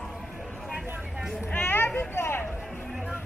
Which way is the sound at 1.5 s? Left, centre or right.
Left.